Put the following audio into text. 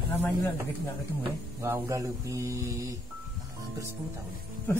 Lama juga nggak ketemu ya? Nggak, udah lebih hampir 10 tahun.